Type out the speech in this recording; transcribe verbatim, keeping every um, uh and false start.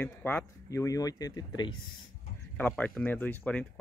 E quatro e um e oitenta e três. Aquela parte também é dois e quarenta e quatro.